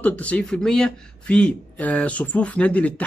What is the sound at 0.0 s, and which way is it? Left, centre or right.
Speech, centre.